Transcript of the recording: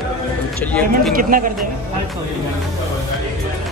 चलिए। पेमेंट कितना कर देंगे? 5000।